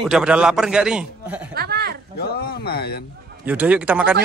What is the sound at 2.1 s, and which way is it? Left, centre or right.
Speech, left.